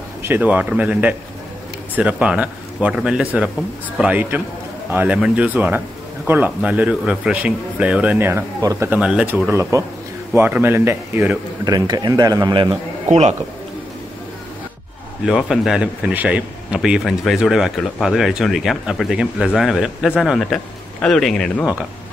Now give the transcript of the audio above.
പക്ഷേ ഇത് വാട്ടർമെലന്റെ സിറപ്പാണ്. വാട്ടർമെലന്റെ സിറപ്പും സ്പ്രൈറ്റും ലെമൺ ജ്യൂസുമാണ്. കൊള്ളാം, നല്ലൊരു റിഫ്രഷിങ് ഫ്ലേവർ തന്നെയാണ്. പുറത്തൊക്കെ നല്ല ചൂടുള്ളപ്പോൾ വാട്ടർമെലന്റെ ഈ ഒരു ഡ്രിങ്ക് എന്തായാലും നമ്മളെ ഒന്ന് കൂളാക്കും. ലോഫ് എന്തായാലും ഫിനിഷായി. അപ്പോൾ ഈ ഫ്രഞ്ച് ഫ്രൈസ് കൂടെ ബാക്കിയുള്ളൂ. അപ്പോൾ അത് കഴിച്ചുകൊണ്ടിരിക്കാം. അപ്പോഴത്തേക്കും ലസാന വരും. ലസാന വന്നിട്ട് അതുകൂടി എങ്ങനെയുണ്ടെന്ന് നോക്കാം.